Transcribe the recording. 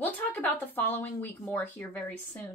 We'll talk about the following week more here very soon.